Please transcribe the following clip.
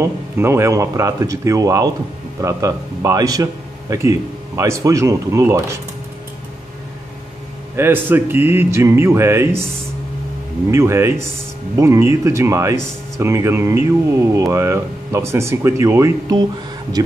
Não é uma prata de teor alto, prata baixa aqui, mas foi junto no lote. Essa aqui de 1.000 réis, 1.000 réis, bonita demais, se eu não me engano, 1958 de